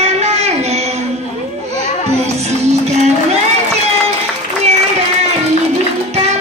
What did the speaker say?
Malam, bersihkan wajahnya dari bintang.